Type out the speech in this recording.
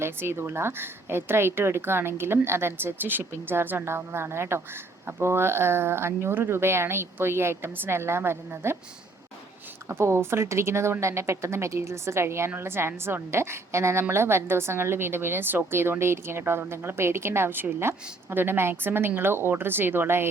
Place ചെയ്തോളാം. എത്ര item എടുക്കുകയാണെങ്കിലും അതനുസരിച്ച് ഷിപ്പിംഗ് ചാർജ് ഉണ്ടാവുന്നതാണ് കേട്ടോ. അപ്പോൾ 500 രൂപയാണ് ഇപ്പോൾ ഈ ഐറ്റംസിനെല്ലാം വരുന്നത്. അപ്പോൾ ഓഫർ ഇട്ടിരിക്കുന്നത് കൊണ്ട് തന്നെ പെട്ടെന്ന് മെറ്റീരിയൽസ് കഴിയാനുള്ള ചാൻസ് ഉണ്ട്. എന്നാൽ നമ്മൾ വരും ദിവസങ്ങളിൽ വീണ്ടും വീണ്ടും സ്റ്റോക്ക് ചെയ്തുകൊണ്ടേയിരിക്കും കേട്ടോ. അതുകൊണ്ട് നിങ്ങൾ പേടിക്കേണ്ട ആവശ്യമില്ല. അതുകൊണ്ട് മാക്സിമം നിങ്ങൾ ഓർഡർ ചെയ്തോളാം.